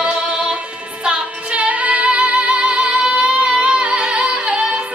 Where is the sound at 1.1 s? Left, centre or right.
Right.